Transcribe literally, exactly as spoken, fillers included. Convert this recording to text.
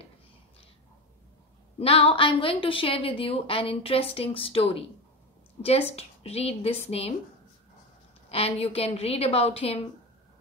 Now I am going to share with you an interesting story. Just read this name and you can read about him.